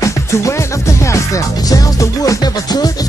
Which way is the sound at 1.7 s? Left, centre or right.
Left.